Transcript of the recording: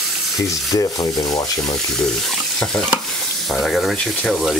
He's definitely been watching Monkey Boo. All right, I gotta rinse your tail, buddy.